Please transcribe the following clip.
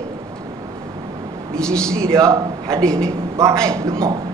Di sisi dia hadis ni dhaif, lemah.